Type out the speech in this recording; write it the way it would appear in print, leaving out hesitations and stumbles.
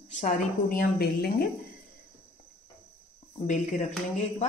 सारी पूड़ियाँ बेल लेंगे, बेल के रख लेंगे एक बार।